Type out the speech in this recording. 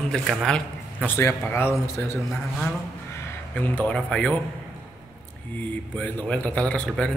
Del canal, no estoy apagado, no estoy haciendo nada malo. Mi computadora falló y pues lo voy a tratar de resolver.